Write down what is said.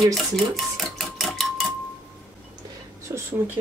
Sosumu.